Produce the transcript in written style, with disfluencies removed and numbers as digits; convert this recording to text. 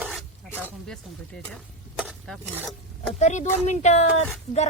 आता आपण बेसन पीठ याच्यात टाकून तरी 2 मिनिटं.